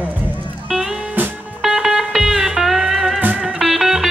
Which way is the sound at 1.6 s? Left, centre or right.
Centre.